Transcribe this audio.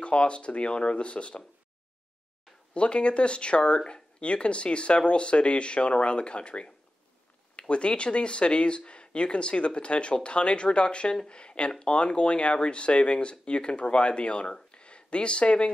Cost to the owner of the system. Looking at this chart, you can see several cities shown around the country. With each of these cities, you can see the potential tonnage reduction and ongoing average savings you can provide the owner. These savings